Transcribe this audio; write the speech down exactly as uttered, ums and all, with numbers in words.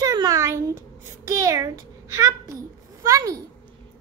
Determined, scared, happy, funny.